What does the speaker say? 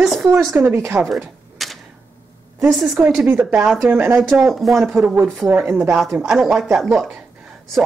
This floor is going to be covered. This is going to be the bathroom, and I don't want to put a wood floor in the bathroom. I don't like that look. So